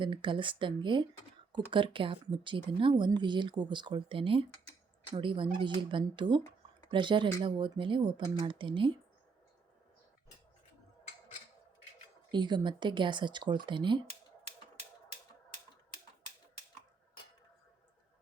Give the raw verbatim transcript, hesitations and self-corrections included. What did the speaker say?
ಇದನ್ನು ಕಲಿಸ್ದಂಗೆ cooker cap ಮುಚ್ಚಿ ಇದನ್ನು ಒಂದು ವಿಜಿಲ್ ಕೂಗಿಸ್ಕೊಳ್ತೇನೆ. ನೋಡಿ, ಒಂದು ವಿಜಿಲ್ ಬಂತು. ಪ್ರೆಷರ್ ಎಲ್ಲ ಹೋದ್ಮೇಲೆ ಓಪನ್ ಮಾಡ್ತೇನೆ. ಈಗ ಮತ್ತೆ ಗ್ಯಾಸ್ ಹಚ್ಕೊಳ್ತೇನೆ.